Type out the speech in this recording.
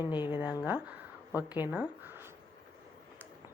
ఈ విధంగా, ఓకేనా.